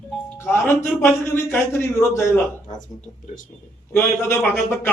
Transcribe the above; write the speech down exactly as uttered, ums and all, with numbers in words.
कारण तर पाहिजे का नाही काहीतरी विरोध जायला? पाच मिनिटात प्रेसमध्ये. किंवा एखाद्या भागातलं.